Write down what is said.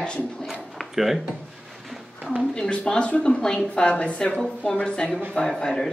Action plan. Okay. In response to a complaint filed by several former Sangerville firefighters,